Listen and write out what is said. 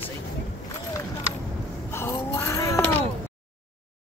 Oh, wow.